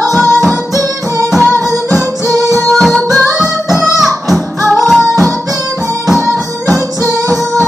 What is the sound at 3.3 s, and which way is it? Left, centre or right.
Music, centre.